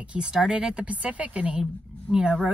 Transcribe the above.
He started at the Pacific and he, you know, rode